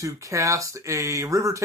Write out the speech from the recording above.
To cast a River.